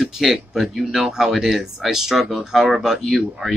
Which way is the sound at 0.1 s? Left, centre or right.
Centre.